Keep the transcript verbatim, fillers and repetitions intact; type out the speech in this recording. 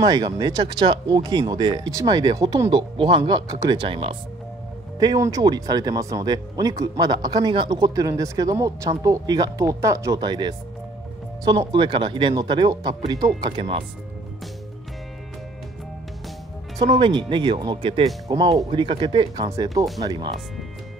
枚がめちゃくちゃ大きいので、いちまいでほとんどご飯が隠れちゃいます。低温調理されてますので、お肉まだ赤みが残ってるんですけども、ちゃんと火が通った状態です。その上から秘伝のタレをたっぷりとかけます。その上にネギを乗っけてごまを振りかけて完成となります。